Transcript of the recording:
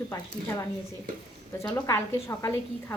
পিঠা বানিয়েছে। তো চলো কালকে সকালে কি খাবো।